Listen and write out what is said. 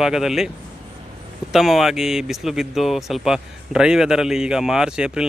ಭಾಗದಲ್ಲಿ ಉತ್ತಮವಾಗಿ ಬಿಸಿಲು ಬಿದ್ದು ಸ್ವಲ್ಪ ಡ್ರೈ ವೆದರಲ್ಲಿ ಈಗ ಮಾರ್ಚ್ ಏಪ್ರಿಲ್.